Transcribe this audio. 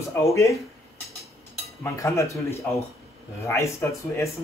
Auge. Man kann natürlich auch Reis dazu essen.